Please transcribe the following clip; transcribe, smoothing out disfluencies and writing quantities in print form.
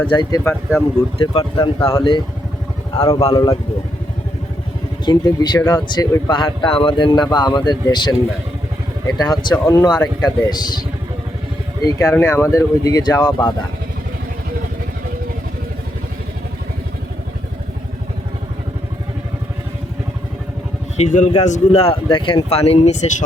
যাইতে পারতাম, ঘুরতে পারতাম, তাহলে আরো ভালো লাগতো। কিন্তু বিষয়টা হচ্ছে ওই পাহাড়টা আমাদের না বা আমাদের দেশের না, এটা হচ্ছে অন্য আরেকটা দেশ। এই কারণে আমাদের ওইদিকে যাওয়া বাধা। হিজল গাছগুলা দেখেন পানির নিচে।